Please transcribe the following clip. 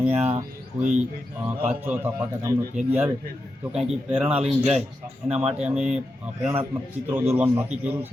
અહીંયા કોઈ કાચો અથવા પાકા કામનો કેદી આવે તો કંઈક એ પ્રેરણા લઈને જાય, એના માટે અમે પ્રેરણાત્મક ચિત્રો દોરવાનું નક્કી કર્યું છે.